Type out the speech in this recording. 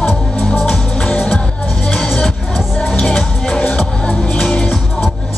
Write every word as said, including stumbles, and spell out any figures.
My life is a price I can't pay. All I need is moments.